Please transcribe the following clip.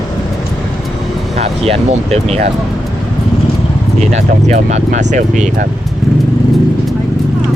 ภาพเขียนมุมตึกนี่ครับ ที่นักท่องเที่ยวมักมาเซลฟี่ครับ